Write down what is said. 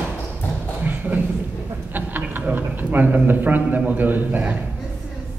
So, on the front, and then we'll go to the back. This is